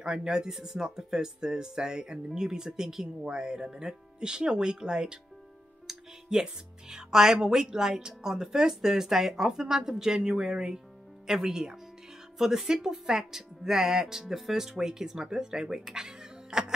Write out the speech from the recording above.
I know this is not the first Thursday and the newbies are thinking, wait a minute, is she a week late? Yes, I am a week late on the first Thursday of the month of January every year, for the simple fact that the first week is my birthday week.